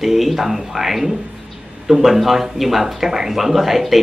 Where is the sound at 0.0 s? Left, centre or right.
Centre.